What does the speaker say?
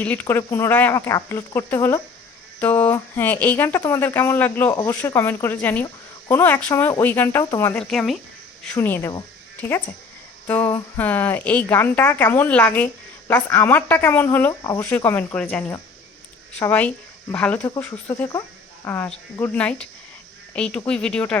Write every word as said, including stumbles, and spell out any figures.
Delete করে পুনরায় আমাকে আপলোড করতে হলো। তো হ্যাঁ, এই গানটা তোমাদের কেমন লাগলো অবশ্যই কমেন্ট করে জানিও। কোনো এক সময় ওই গানটাও তোমাদেরকে আমি শুনিয়ে দেবো, ঠিক আছে? তো এই গানটা কেমন লাগে প্লাস আমারটা কেমন হলো অবশ্যই কমেন্ট করে জানিও। সবাই ভালো থেকো, সুস্থ থেকো, আর গুড নাইট। এইটুকুই ভিডিওটা।